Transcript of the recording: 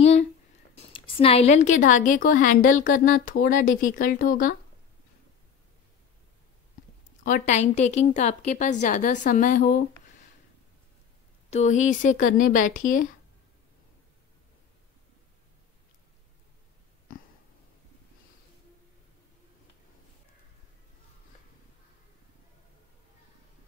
है। नायलॉन के धागे को हैंडल करना थोड़ा डिफिकल्ट होगा और टाइम टेकिंग, तो आपके पास ज़्यादा समय हो तो ही इसे करने बैठिए।